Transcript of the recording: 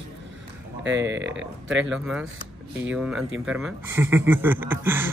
Tres los más y un anti-imperma.